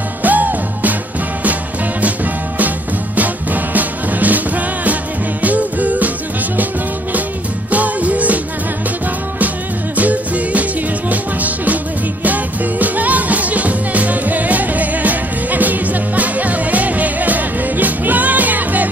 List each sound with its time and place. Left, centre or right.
0.2 s music: right
3.2 s music: right
9.9 s music: right